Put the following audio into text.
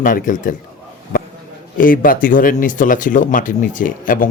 নারকেল তেল। এই বাতিঘরের নিচতলা ছিল মাটির নিচে এবং